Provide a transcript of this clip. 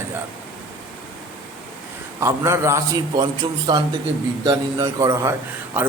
যাক। আপনার রাশির পঞ্চম স্থান থেকে বিদ্যা নির্ণয় করা হয়, আর